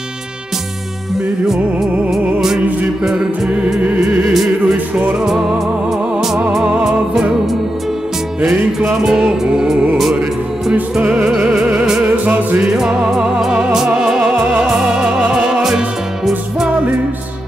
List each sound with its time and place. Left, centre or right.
1.1 s music: centre
4.2 s music: centre
4.6 s music: right
6.8 s music: centre
8.8 s music: right
10.7 s music: right
11.3 s music: centre
12.3 s music: right
12.7 s music: centre
13.5 s music: right